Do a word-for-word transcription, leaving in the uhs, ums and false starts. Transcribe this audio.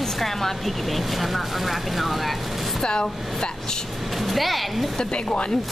Grandma piggy bank, and I'm not unwrapping all that. So fetch. Then the big one.